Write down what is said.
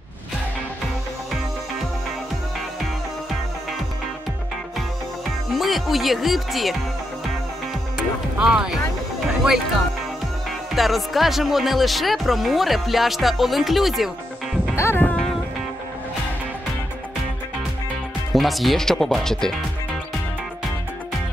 Ми у Єгипті. Hi. Welcome. Та розкажемо не лише про море, пляж та all-inclusive. У нас є що побачити.